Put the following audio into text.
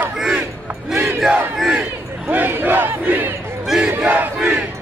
Libya free! Libya free! Libya free!